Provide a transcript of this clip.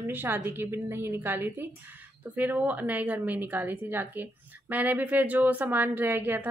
अपनी शादी की भी नहीं निकाली थी, तो फिर वो नए घर में निकाली थी जाके। मैंने भी फिर जो सामान रह गया था।